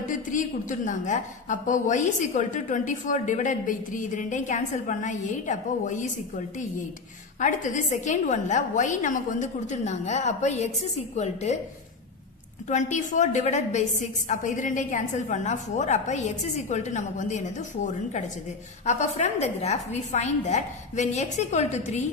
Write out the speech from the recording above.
To 3 கொடுத்துருந்தாங்க. அப்போ y is equal to 24 divided by 3, இது ரெண்டையும் கேன்சல் பண்ணா 8. அப்போ y is equal to 8. அடுத்தது செகண்ட் ஒன்ல y நமக்கு வந்து கொடுத்துருந்தாங்க. அப்போ x is equal to 24 divided by 6. அப்போ இது ரெண்டையும் கேன்சல் பண்ணா 4. அப்போ x is equal to நமக்கு வந்து என்னது 4ன்னு கிடைச்சது. அப்போ from the graph we find that when x equal to 3.